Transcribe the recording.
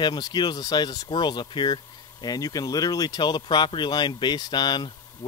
Have mosquitoes the size of squirrels up here, and you can literally tell the property line based on